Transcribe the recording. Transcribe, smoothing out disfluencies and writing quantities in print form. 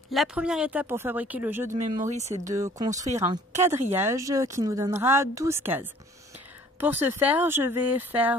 La première étape pour fabriquer le jeu de memory, c'est de construire un quadrillage qui nous donnera 12 cases. Pour ce faire, je vais faire